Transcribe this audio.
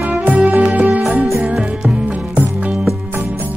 Iman dan.